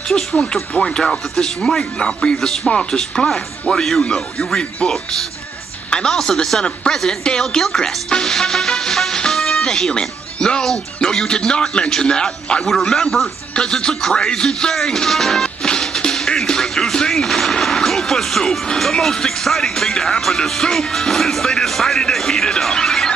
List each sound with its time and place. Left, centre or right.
0.1 s speech: centre
5.9 s a woman's voice: centre